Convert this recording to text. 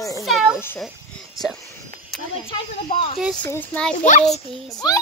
So this is my baby.